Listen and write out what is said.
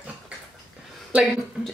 Like,